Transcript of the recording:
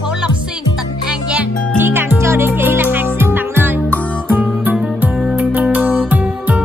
Phố Long Xuyên, tỉnh An Giang. Chỉ cần cho địa chỉ là hàng ship tận nơi.